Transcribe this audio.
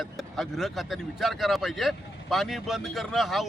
हा गृह खात्याने विचार करा पाहिजे. पाणी बंद करणं हा.